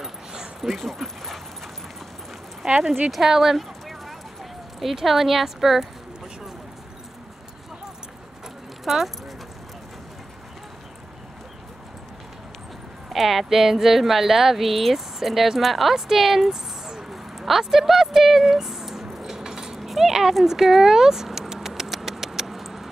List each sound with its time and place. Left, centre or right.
0.0 s dog: centre
0.7 s speech: centre
2.6 s speech: right
3.1 s speech: centre
3.5 s clip-clop: centre
8.8 s speech: centre
13.1 s speech: centre
16.4 s a sound: centre